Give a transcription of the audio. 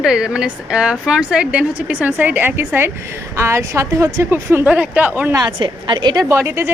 মানে front side, দেন হচ্ছে পিছন সাইড একই সাইড, আর সাথে হচ্ছে খুব সুন্দর একটা ওড়না আছে। আর এটার বডিতে যে